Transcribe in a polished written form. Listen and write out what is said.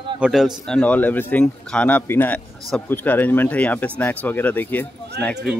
Hotels and all everything, खाना पीना सब कुछ का अरेंजमेंट है यहाँ पे। स्नैक्स वगैरह देखिए, स्नैक्स भी।